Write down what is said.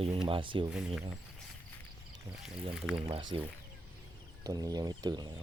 พยุงบราซิลก็มีนะครับ มาเยี่ยมพยุงบราซิล ต้นนี้ยังไม่ตื่นเลย